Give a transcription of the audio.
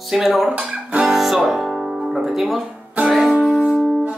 Si menor, Sol. Repetimos, Re.